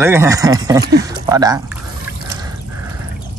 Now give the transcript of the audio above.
Quá đã.